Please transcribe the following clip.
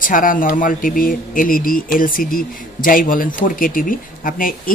ছাড়া normal TV, LED, LCD যাই বলেন, 4K TV, আপনি।